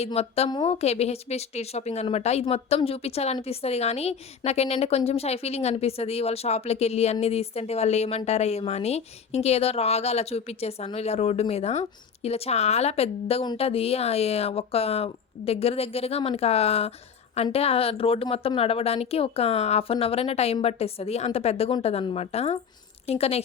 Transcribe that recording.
ఇది మొత్తము KPHB street shopping అనమాట. ఇది మొత్తం చూపించాలనిపిస్తుంది కానీ నాకేంటంటే కొంచెం షై ఫీలింగ్ అనిపిస్తుంది. వాళ్ళ షాప్లోకి వెళ్ళి అన్నీ తీస్తుంటే వాళ్ళు ఏమంటారా ఏమో అని. ఇంకేదో రాగా అలా చూపించేసాను. ఇలా రోడ్డు మీద ఇలా చాలా పెద్దగా ఉంటుంది. ఒక దగ్గర దగ్గరగా మనకు అంటే ఆ రోడ్డు మొత్తం నడవడానికి ఒక half an hour అయినా టైం పట్టేస్తుంది, అంత పెద్దగా ఉంటుంది అనమాట. ఇంకా నెక్స్ట్.